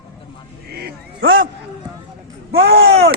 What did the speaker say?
Gol!